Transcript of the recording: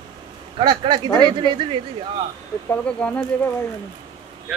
कड़क कड़क, इधर इधर इधर इधर। हाँ। तो कल का गाना देखा भाई मैंने।